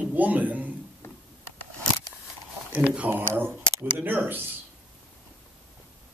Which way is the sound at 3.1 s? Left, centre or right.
Right.